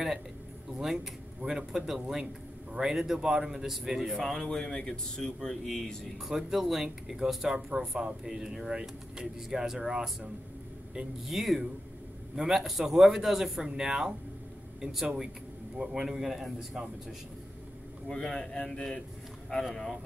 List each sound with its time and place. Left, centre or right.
1.7 s speech: centre
4.2 s speech: centre
6.2 s speech: centre
18.1 s a man's voice: centre